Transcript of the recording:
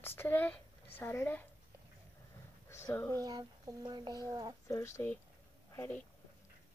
It's today, Saturday. So we have one more day left. Thursday, Friday.